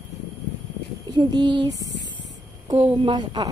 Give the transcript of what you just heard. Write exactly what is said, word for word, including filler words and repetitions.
Hindi ko ma-